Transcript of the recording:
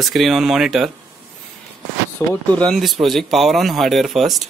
Screen on monitor. So to run this project, power on hardware first.